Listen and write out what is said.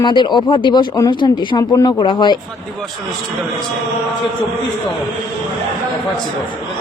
আমাদের অফার দিবস অনুষ্ঠানটি সম্পন্ন করা হয়। দিবস অনুষ্ঠিত হচ্ছে। আজকে 24তম অফার দিবস।